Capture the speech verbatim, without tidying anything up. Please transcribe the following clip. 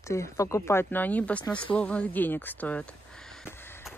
Покупать, но они баснословных денег стоят.